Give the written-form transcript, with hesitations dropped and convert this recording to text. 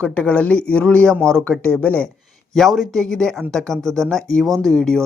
ಮಾರುಕಟ್ಟೆಗಳಲ್ಲಿ ಈರುಳ್ಳಿಯ ಮಾರುಕಟ್ಟೆಯ ಬೆಲೆ ಯಾವ ರೀತಿಯಾಗಿದೆ ಅಂತಕ್ಕಂಥದ್ದನ್ನು ಈ ಒಂದು ವಿಡಿಯೋ.